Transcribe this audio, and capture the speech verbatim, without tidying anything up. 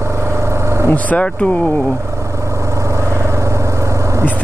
Um certo